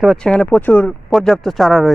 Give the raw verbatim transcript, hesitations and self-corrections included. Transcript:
দেখতে পাচ্ছি এখানে প্রচুর পর্যাপ্ত চারা রয়েছে।